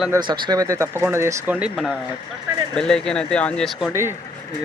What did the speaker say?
అందరూ సబ్స్క్రైబ్ అయితే తప్పకుండా చేసుకోండి. మన బెల్ ఐకాన్ అయితే ఆన్ చేసుకోండి.